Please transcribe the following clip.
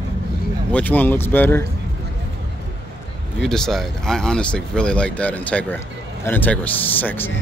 Which one looks better? You decide. I honestly really like that Integra. That Integra's sexy.